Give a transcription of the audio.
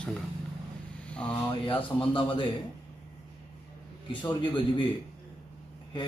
सांगा. या संबंधामध्ये किशोरजी गजबे हे.